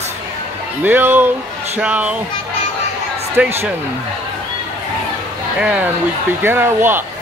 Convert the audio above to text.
Liuqiu Station. And we begin our walk.